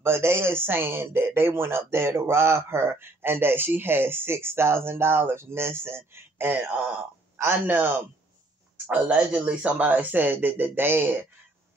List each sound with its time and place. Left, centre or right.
0.0 s speech: right